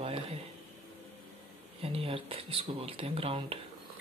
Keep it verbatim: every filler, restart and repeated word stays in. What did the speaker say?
आया है, यानी अर्थ जिसको बोलते हैं ग्राउंड।